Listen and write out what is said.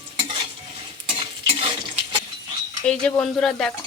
এই যে বন্ধুরা দেখো।